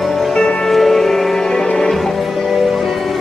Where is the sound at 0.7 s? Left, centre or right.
Centre.